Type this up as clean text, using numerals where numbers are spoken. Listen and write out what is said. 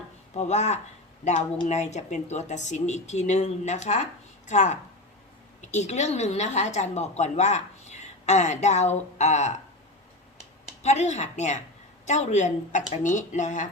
เพราะว่าดาววงในจะเป็นตัวตัดสินอีกทีนึงนะคะค่ะ อีกเรื่องหนึ่งนะคะ อาจารย์บอกก่อนว่า ดาว พฤหัสเนี่ยเจ้าเรือนปัตตนินะคะ